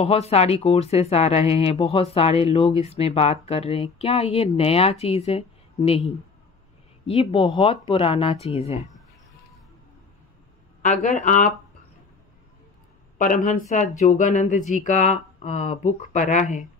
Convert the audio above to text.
बहुत सारी कोर्सेस आ रहे हैं, बहुत सारे लोग इसमें बात कर रहे हैं। क्या ये नया चीज़ है? नहीं, ये बहुत पुराना चीज़ है। अगर आप परमहंसा योगानंद जी का बुक पढ़ा है।